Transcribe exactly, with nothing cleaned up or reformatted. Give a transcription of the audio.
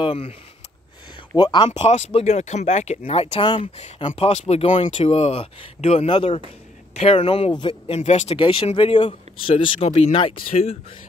Um, well, I'm possibly gonna come back at nighttime. I'm possibly going to uh, do another paranormal vi- investigation video. So this is gonna be night two.